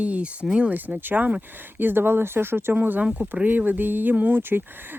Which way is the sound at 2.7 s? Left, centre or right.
Right.